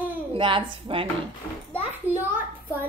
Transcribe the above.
That's funny. That's not funny.